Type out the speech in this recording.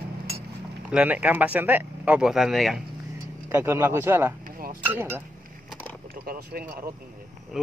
Lah nek kampas entek apa tandane, Kang? Gak gelem mlaku lah. Iya lah. Padha karo swing larut ngono ya.